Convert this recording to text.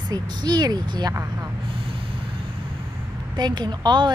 Kiri Kiaha. Thanking all